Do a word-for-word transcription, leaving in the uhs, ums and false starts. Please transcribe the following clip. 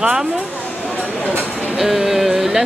Euh,